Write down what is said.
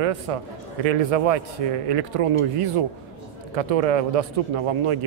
Реализовать электронную визу, которая доступна во многих.